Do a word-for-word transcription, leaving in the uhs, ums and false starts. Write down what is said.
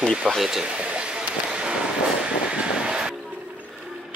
Hindi pa. Ito.